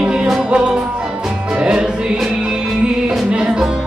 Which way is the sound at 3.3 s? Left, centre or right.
Right.